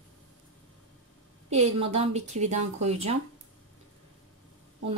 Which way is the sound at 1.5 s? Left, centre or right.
Centre.